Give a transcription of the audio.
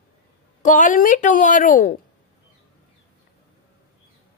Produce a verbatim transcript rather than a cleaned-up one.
Call me tomorrow.